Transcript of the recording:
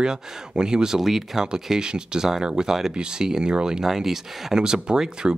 When he was a lead complications designer with IWC in the early 90s, and it was a breakthrough.